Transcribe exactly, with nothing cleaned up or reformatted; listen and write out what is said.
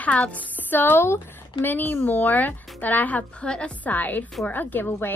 Have so many more that I have put aside for a giveaway.